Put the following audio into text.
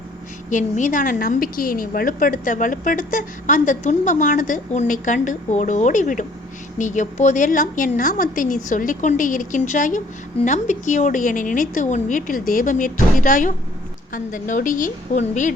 என் மீதான நம்பிக்கையை நீ வலுப்படுத்த வலுப்படுத்த அந்த துன்பமானது உன்னை கண்டு ஓடோடி விடும். நீ எப்போதெல்லாம் என் நாமத்தை நீ சொல்லிக்கொண்டே இருக்கின்றாயோ, நம்பிக்கையோடு என்னை நினைத்து உன் வீட்டில் தீபம் ஏற்றுகிறாயோ, அந்த நொடியே உன் வீடு.